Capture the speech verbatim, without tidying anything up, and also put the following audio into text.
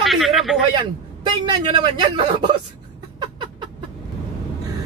Pambihirang buhay yan. Tingnan nyo naman yan mga boss.